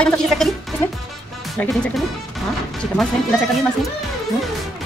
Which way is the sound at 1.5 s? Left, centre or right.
Centre.